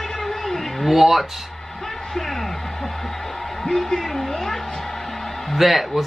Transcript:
What? Touchdown. He did what? That was